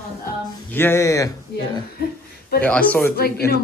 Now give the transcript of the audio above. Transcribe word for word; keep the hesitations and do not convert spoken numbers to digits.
Um, Yeah, yeah, yeah. Yeah. But it Yeah, I saw it in like you know.